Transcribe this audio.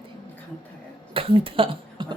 강타야. 강타.